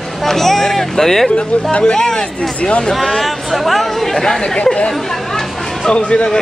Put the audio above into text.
Está bien. ¿Está bien? Está en peligro de extinción. Ah, pues, wow. Vamos a ir a